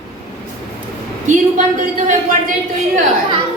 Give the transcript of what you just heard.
কি রূপান্তরিত হয়ে কোয়ার্টজাইট তৈরি হয়?